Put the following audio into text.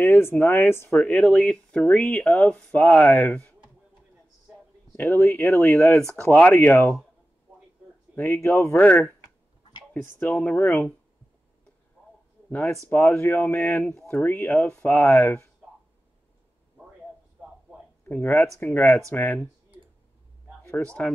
Is nice for Italy, 3 of 5. Italy, Italy, that is Claudio. There you go, Ver. He's still in the room. Nice Baggio, man. 3 of 5. Congrats, congrats, man. First time.